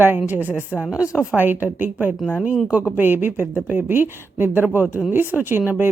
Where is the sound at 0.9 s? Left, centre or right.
Centre.